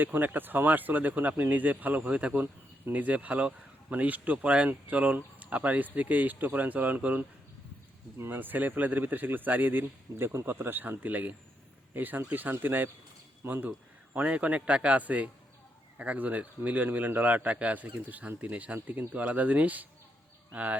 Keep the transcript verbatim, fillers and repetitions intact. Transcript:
দেখুন, একটা ছ মাস চলে দেখুন, আপনি নিজে ভালো হয়ে থাকুন, নিজে ভালো মানে ইষ্টপরায়ণ চলন, আপনার স্ত্রীকে ইষ্টপরায়ণ চলন করুন, মানে ছেলে পেলেদের ভিতরে সেগুলো চালিয়ে দিন, দেখুন কতটা শান্তি লাগে। এই শান্তি শান্তি নাই বন্ধু। অনেক অনেক টাকা আছে এক একজনের, million million dollar টাকা আছে, কিন্তু শান্তি নেই। শান্তি কিন্তু আলাদা জিনিস। আর।